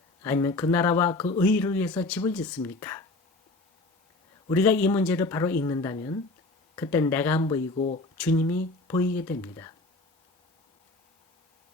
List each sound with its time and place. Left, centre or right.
0.2 s speech: centre
4.4 s speech: centre